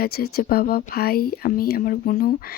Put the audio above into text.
আছে হচ্ছে বাবা, ভাই, আমি, আমার বোনও।